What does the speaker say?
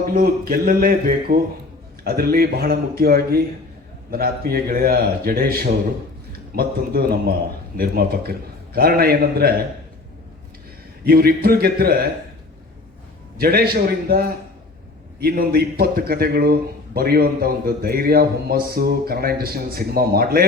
ಗೆಲ್ಲಲೇಬೇಕು. ಅದರಲ್ಲಿ ಬಹಳ ಮುಖ್ಯವಾಗಿ ನನ್ನ ಆತ್ಮೀಯ ಗೆಳೆಯ ಜಡೇಶ್ ಅವರು, ಮತ್ತೊಂದು ನಮ್ಮ ನಿರ್ಮಾಪಕರು. ಕಾರಣ ಏನಂದರೆ, ಇವರಿಬ್ಬರು ಗೆದ್ದರೆ ಜಡೇಶ್ ಅವರಿಂದ ಇನ್ನೊಂದು 20 ಕತೆಗಳು ಬರೆಯುವಂಥ ಒಂದು ಧೈರ್ಯ, ಹುಮ್ಮಸ್ಸು, ಕನ್ನಡ ಇಂಡಸ್ಟ್ರಿಯಲ್ಲಿ ಸಿನಿಮಾ ಮಾಡಲೇ.